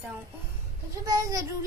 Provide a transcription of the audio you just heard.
हूँ। सबसे पहले ज़रूरी।